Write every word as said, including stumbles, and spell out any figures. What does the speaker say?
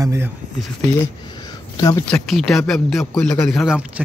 देख सकते हैं ये। तो यहाँ पे चक्की टाइप है, अब आपको लगा दिख रहा होगा यहाँ पे।